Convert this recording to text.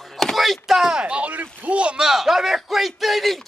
Skit där! Vad håller du på med? Jag vill skita i din.